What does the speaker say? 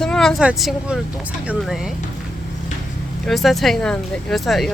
21살 친구를 또 사귀었네. 10살 차이 나는데, 10살.